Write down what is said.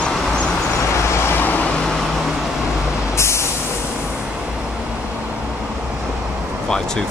524.